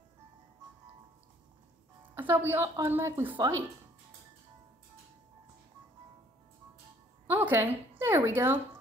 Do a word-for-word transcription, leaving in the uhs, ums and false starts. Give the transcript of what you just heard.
I thought we automatically fight. Okay, there we go.